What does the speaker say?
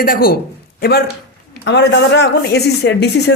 দেখো, এবার আমার ওই দাদাটা এখন এসি ডিসি।